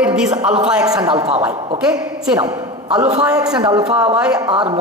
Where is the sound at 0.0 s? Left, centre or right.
Centre.